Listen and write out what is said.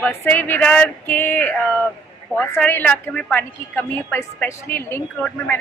वसई विरार के बहुत सारे इलाके में पानी की कमी है, पर specially link road में मैंने।